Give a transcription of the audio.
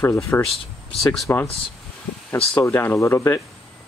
For the first 6 months and slow down a little bit.